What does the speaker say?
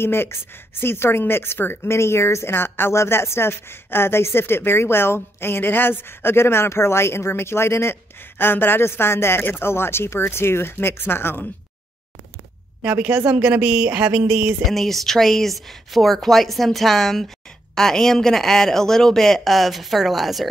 Mix, seed starting mix for many years, and I love that stuff. They sift it very well, and it has a good amount of perlite and vermiculite in it, but I just find that it's a lot cheaper to mix my own. Now, because I'm going to be having these in these trays for quite some time, I am going to add a little bit of fertilizer.